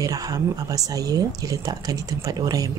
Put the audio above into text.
Allahyarham abah saya diletakkan di tempat orang yang